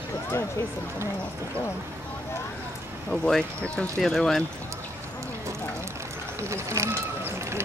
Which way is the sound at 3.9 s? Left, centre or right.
Centre.